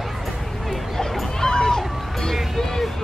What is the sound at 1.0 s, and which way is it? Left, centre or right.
Music, centre.